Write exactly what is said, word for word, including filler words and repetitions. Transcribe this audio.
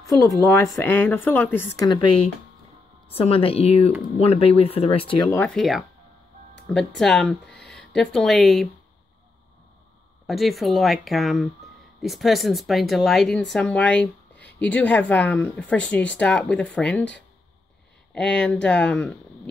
Full of life, and I feel like this is gonna be someone that you wanna be with for the rest of your life here. But um, definitely, I do feel like um, this person's been delayed in some way. You do have um, a fresh new start with a friend, and um,